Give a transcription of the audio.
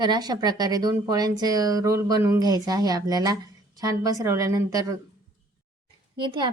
तर अशा प्रकारे दोन पोळ्यांचे रोल बनवून घ्यायचा आहे आपल्याला. छान पसरवल्यानंतर इथे.